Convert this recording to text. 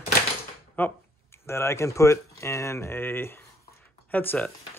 Oh, that I can put in a headset.